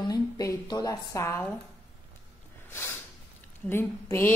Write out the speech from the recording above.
Limpei toda a sala. Limpei.